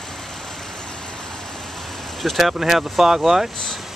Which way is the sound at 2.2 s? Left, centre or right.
Centre.